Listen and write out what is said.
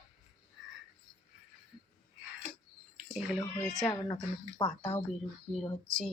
এগুলো হয়েছে, আবার নতুন নতুন পাতাও বের হচ্ছে।